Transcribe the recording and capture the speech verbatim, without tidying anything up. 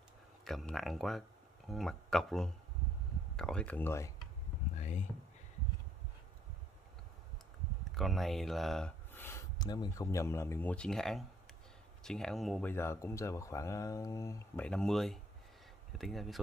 Cầm nặng quá, mặt cọc luôn, cọ hết cả người. Đấy. Con này là nếu mình không nhầm là mình mua chính hãng. Chính hãng mua bây giờ cũng rơi vào khoảng bảy năm mươi. Thì tính ra cái số.